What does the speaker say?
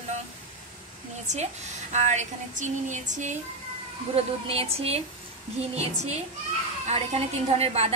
নিয়েছি। আর এখানে চিনি নিয়েছি, গুঁড়ো দুধ নিয়েছি, ঘি নিয়েছি, আর এখানে তিন ধরনের বাদাম।